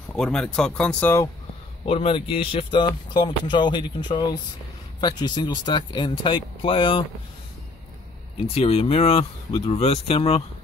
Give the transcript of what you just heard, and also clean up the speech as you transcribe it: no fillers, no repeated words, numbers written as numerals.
Automatic type console, automatic gear shifter, climate control, heated controls, factory single stack and tape player, interior mirror with reverse camera.